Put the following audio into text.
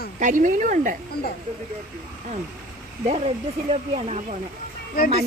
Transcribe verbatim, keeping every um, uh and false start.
കരിമീനും ഉണ്ട്. ഉണ്ടോ? ആ, ഇതേ റെഡ് സിലോപ്പിയാണ് ആ പോണെ.